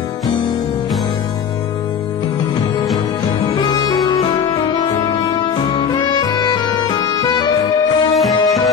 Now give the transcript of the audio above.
(no speech)